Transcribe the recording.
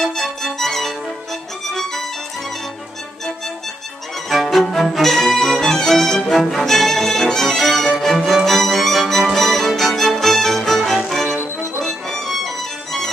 (no speech)